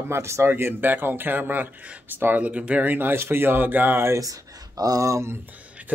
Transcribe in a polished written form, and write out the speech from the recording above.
I'm about to start getting back on camera. Start looking very nice for y'all guys. Because